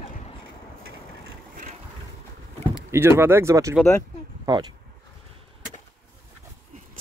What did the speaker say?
Idziesz, Władek, zobaczyć wodę? Chodź.